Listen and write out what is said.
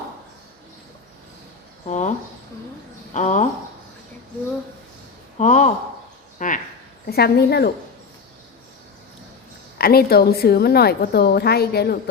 หอ อ๋อ จักอยู่ ฮอ กะซ่ำนี้แล้วลูก อันนี้โตหนังสือมันน้อยกว่าโตไทยอีกเด้ลูก